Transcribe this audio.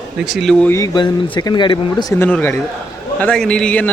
Next ಇಲ್ಲಿ ಈಗ ಬಂದು ಸೆಕೆಂಡ್ ಗಾಡಿ ಬಂದ್ಬಿಟ್ಟು ಸಿಂಧನೂರು ಗಾಡಿ ಇದು. ಅದಾಗಿ ಇಲ್ಲಿ ಏನು.